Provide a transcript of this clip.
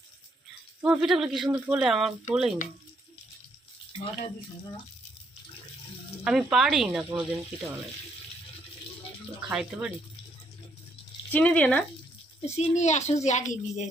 তোমার পিঠাগুলো কি সুন্দর ফোলে, আমার ফোলেই না। আমি পারি না কোনোদিন পিঠা বানাই, খাইতে পারি। চিনি দিয়ে না? চিনি আর সুজি আগে ভিজে।